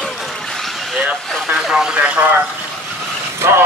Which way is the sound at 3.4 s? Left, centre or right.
Right.